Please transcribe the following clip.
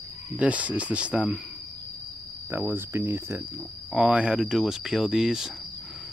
This is the stem that was beneath it. All I had to do was peel these.